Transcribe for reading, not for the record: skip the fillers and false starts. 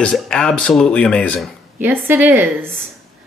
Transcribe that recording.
Is absolutely amazing. Yes, it is.